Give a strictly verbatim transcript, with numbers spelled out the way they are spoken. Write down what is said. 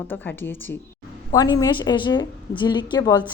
মতো খাটিয়েছি। অনিমেষ এসে ঝিলিককে বলছে।